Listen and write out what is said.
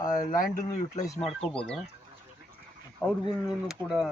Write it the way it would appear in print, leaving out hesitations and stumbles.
ಲ್ಯಾಂಡನ್ನು utilise ಮಾಡ್ಕೋಬೋದು. ಅವ್ರಿಗೂ ಕೂಡ.